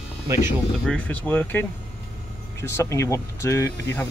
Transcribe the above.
Make sure that the roof is working, which is something you want to do if you have